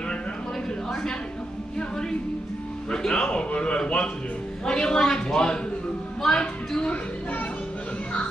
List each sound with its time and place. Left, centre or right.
1.8 s music: centre
2.9 s a man's voice: centre